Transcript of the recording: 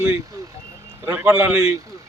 Record lanai.